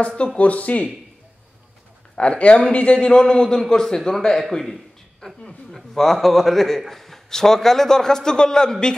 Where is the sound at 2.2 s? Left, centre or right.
Left; by 4.0 s centre.